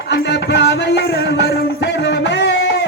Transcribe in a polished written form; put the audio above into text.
அந்த பாவையர் வரும் செல்வமே.